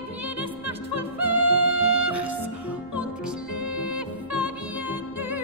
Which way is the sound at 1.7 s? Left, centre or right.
Right.